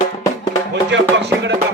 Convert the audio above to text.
पूज्य पक्षीकडे.